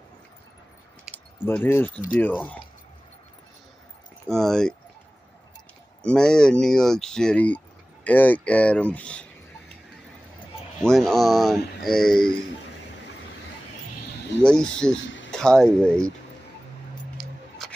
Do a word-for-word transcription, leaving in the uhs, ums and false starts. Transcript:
But here's the deal. All right. Mayor of New York City, Eric Adams, went on a racist tirade.